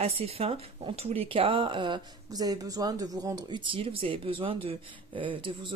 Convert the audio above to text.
À ces fins. En tous les cas, vous avez besoin de vous rendre utile, vous avez besoin de vous